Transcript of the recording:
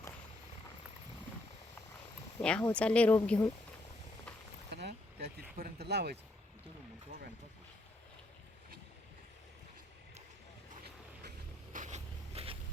आणि आहो चालले रोप घेऊन. ना त्या तिथपर्यंत लावायचं, तिथून मग दोघांना.